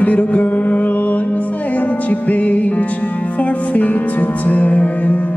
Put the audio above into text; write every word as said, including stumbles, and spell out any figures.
Little girl is an empty page for fate to turn.